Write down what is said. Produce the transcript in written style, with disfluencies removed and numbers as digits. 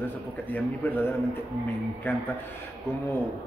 De esa época, y a mí verdaderamente me encanta cómo